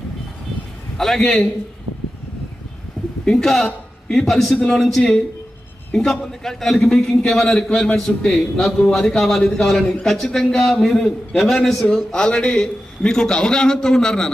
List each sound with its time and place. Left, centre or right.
0.9 s a man's voice: centre
3.3 s a man's voice: centre
12.1 s a man's voice: centre